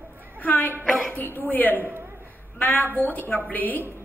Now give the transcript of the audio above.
2. Đậu Thị Thu Hiền. 3. Vũ Thị Ngọc Lý.